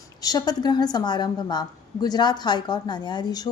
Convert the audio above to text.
શપથ ગ્રહણ સમારંભમાં ગુજરાત હાઈકોર્ટના ન્યાયાધીશો.